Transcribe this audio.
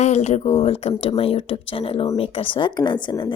ಎಲ್ರಿಗೂ welcome to my YouTube channel Makers Work. ನಾನು ಸುನಂದ.